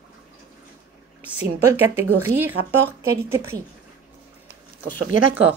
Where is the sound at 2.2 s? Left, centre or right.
Centre.